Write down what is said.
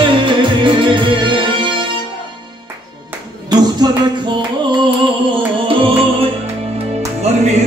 Духтаракой.